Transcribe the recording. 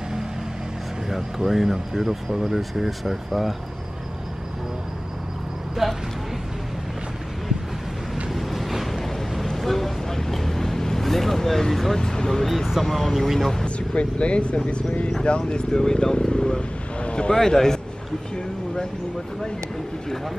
See how green and beautiful it is here so far. The name of the resort normally is Somewhere Only We Know. Secret place, and this way down is the way down to paradise. If you rent any motorbike, you can put your helmet.